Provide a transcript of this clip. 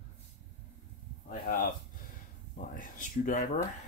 I have my screwdriver.